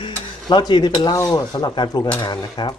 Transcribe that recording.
เหล้าจีนนี่เป็นเหล้าสำหรับการปรุงอาหารนะครับ